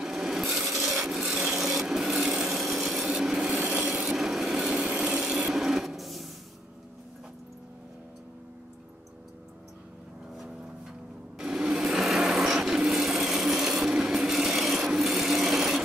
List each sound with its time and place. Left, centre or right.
0.0 s wood: centre
3.6 s wood: centre
4.1 s wood: centre
11.3 s sewing machine: centre